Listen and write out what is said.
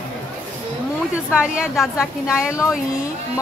Muitas variedades aqui na Elohim.